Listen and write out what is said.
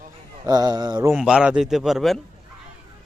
Room ভাড়া দিতে পারবেন।